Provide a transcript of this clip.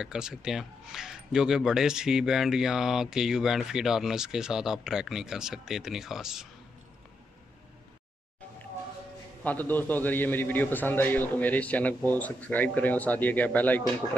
कर सकते हैं, जो कि बड़े सी बैंड या KU band feed harness के साथ आप ट्रैक नहीं कर सकते इतनी ख़ास। हाँ तो दोस्तों, अगर ये मेरी वीडियो पसंद आई हो तो मेरे इस चैनल को सब्सक्राइब करें और साथ दिया गया बेल आइकन को।